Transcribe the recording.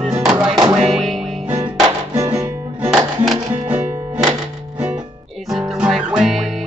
This the right way? Is it the right way?